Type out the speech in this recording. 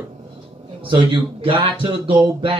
So you got to go back.